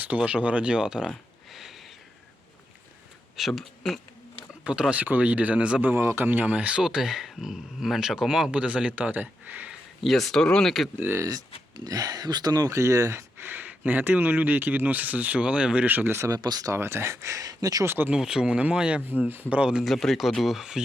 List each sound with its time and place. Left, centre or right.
0.2 s speech: centre
1.5 s a sound: centre
3.3 s speech: centre
4.6 s speech: centre
5.8 s speech: right
6.8 s speech: centre; by 9.7 s right
10.0 s speech: centre
11.9 s speech: right
13.4 s speech: right
16.1 s speech: right
16.7 s speech: right
17.8 s speech: right
18.1 s speech: centre
19.8 s speech: centre